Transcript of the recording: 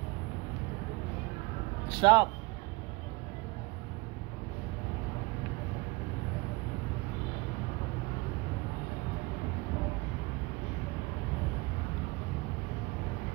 Stop.